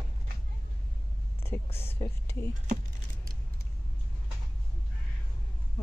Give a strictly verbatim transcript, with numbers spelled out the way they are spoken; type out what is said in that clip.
Six fifty.